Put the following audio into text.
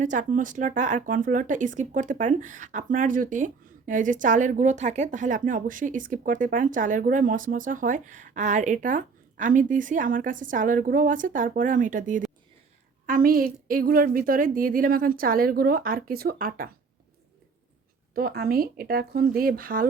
চাট মশলাটা আর কর্নফ্লাওয়ারটা স্কিপ করতে পারেন। আপনার যদি এই যে চালের গুঁড়ো থাকে তাহলে আপনি অবশ্যই স্কিপ করতে পারেন। চালের গুঁড়োয় মশমশা হয়, আর এটা আমি দিছি, আমার কাছে চালের গুঁড়োও আছে, তারপরে আমি এটা দিয়ে দিই। আমি এগুলোর ভিতরে দিয়ে দিলাম এখন চালের গুঁড়ো আর কিছু আটা। তো আমি এটা এখন দিয়ে ভালো।